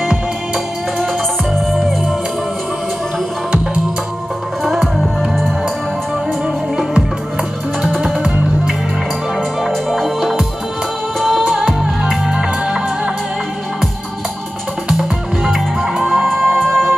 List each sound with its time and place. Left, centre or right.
1.7 s music: centre
4.6 s music: centre
9.8 s music: centre
11.5 s music: centre
14.9 s music: centre